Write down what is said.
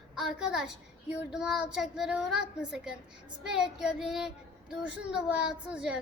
Arkadaş, yurdumu alçaklara uğratma sakın. Siper et gövdeni, dursun da bu hayatsızca.